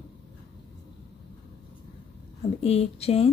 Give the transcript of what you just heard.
अब एक चेन।